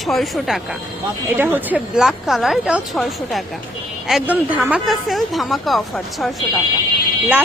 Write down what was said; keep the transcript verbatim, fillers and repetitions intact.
ছয়শো টাকা। এটা হচ্ছে ব্ল্যাক কালার, এটাও ছয়শো টাকা। একদম ধামাকা সেল, ধামাকা অফার, ছয়শো টাকা। লাস্ট।